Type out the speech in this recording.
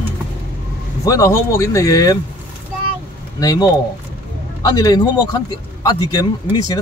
Vawiinah homework in nei em? Nei maw? Ani le in homework khan a dik em? Miss in.